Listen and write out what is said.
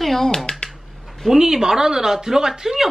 해요. 본인이 말하느라 들어갈 틈이.